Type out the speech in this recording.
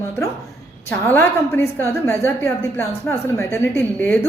మాత్రం చాలా కంపెనీస్ కాదు, majority of the ప్లాన్స్లో అసలు మెటర్నిటీ లేదు.